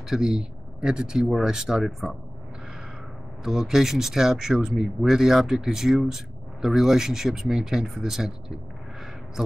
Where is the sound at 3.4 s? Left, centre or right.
Centre.